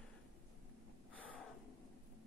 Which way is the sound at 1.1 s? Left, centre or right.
Centre.